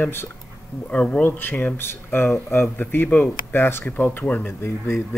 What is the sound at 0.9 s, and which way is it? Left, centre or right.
Speech, centre.